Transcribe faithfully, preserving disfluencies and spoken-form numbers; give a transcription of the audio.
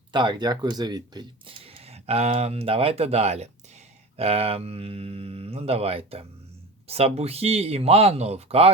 Так, дякую за відповідь. Ем, давайте далі. Ем, ну, давайте. Сабухі Іманов.